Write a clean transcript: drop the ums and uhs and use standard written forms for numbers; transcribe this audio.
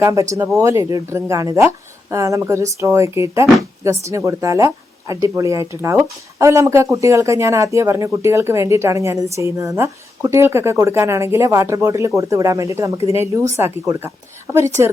പറ്റുന്ന പോലെ ഒരു ഡ്രിങ്കാണിത്. നമുക്കൊരു സ്ട്രോ ഒക്കെ ഇട്ട് ഗസ്റ്റിന് കൊടുത്താൽ അടിപൊളിയായിട്ടുണ്ടാവും. അതുപോലെ നമുക്ക് കുട്ടികൾക്ക്, ഞാൻ ആദ്യമേ പറഞ്ഞു കുട്ടികൾക്ക് വേണ്ടിയിട്ടാണ് ഞാനിത് ചെയ്യുന്നതെന്ന്. കുട്ടികൾക്കൊക്കെ കൊടുക്കാനാണെങ്കിൽ വാട്ടർ ബോട്ടിൽ കൊടുത്തു വിടാൻ വേണ്ടിയിട്ട് നമുക്കിതിനെ ലൂസാക്കി കൊടുക്കാം. അപ്പോൾ ഒരു